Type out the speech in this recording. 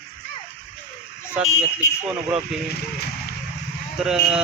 सातव्यातली sonography. तर.